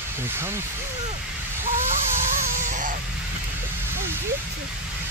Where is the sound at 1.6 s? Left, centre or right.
Right.